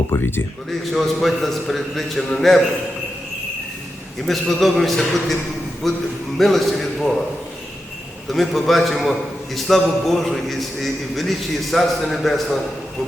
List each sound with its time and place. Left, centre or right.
0.1 s speech: left
0.7 s a man's voice: centre
4.3 s a man's voice: centre
8.3 s a man's voice: centre